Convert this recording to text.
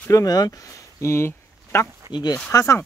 그러면 이 딱 이게 하상.